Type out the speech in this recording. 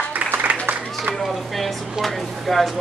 I appreciate all the fan support and you guys.